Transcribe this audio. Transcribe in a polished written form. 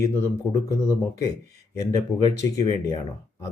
ചെയ്യുന്നതും കൊടുക്കുന്നതുമൊക്കെ എന്റെ പുകഴ്ചയ്ക്ക് വേണ്ടിയാണോ?